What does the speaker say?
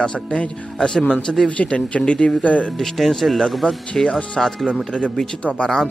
आ सकते हैं। ऐसे मनसा देवी से चंडी देवी का डिस्टेंस है लगभग 6 और 7 किलोमीटर के बीच, तो आप आराम।